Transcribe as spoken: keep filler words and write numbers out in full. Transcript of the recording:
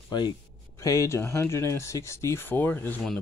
Like page a hundred and sixty-four is when the